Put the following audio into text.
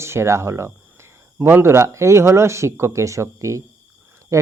সেরা হলো। বন্ধুরা, এই হলো শিক্ষকের শক্তি।